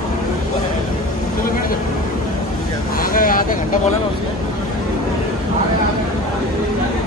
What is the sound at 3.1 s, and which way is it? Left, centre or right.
Vehicle, left.